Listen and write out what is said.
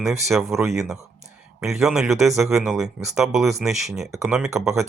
Опинився в руїнах. Мільйони людей загинули, міста були знищені, економіка багатьох.